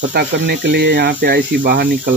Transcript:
पता करने के लिए यहाँ पे आईसी बाहर निकल।